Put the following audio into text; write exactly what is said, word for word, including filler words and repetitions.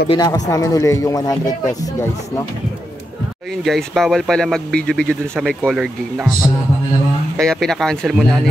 Binakas namin uli yung one hundred pesos guys, no? So yun guys, bawal pala mag-video-video dun sa may color game. Nakakaloka. Kaya pinakancel muna.